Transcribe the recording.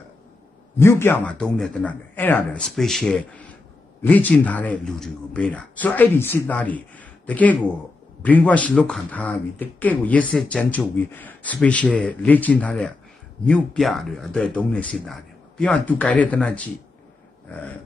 မြို့ပြမှာသုံးတဲ့သေနတ်တွေအဲ့ဒါတွေ special လေ့ကျင့်ထားတဲ့လူတွေကိုပေးတာ။ဆိုတော့အဲ့ဒီစစ်သားတွေတကယ့်ကို brainwash လုပ်ခံထားပြီးတကယ့်ကိုရက်စက်ကြမ်းကြုတ်ပြီး special လေ့ကျင့်ထားတဲ့မြို့ပြတွေအတွက်သုံးတဲ့စစ်သားတွေ။ပြီးတော့သူကိုင်တဲ့သေနတ်ကြည့်အဲ။